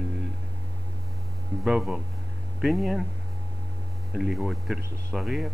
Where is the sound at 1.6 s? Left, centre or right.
Centre.